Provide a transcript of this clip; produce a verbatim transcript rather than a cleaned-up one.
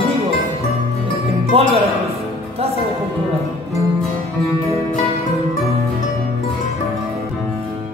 Amigos, en Puebla, Veracruz, Casa de Cultura.